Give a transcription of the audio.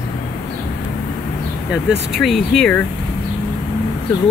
Yeah, this tree here to the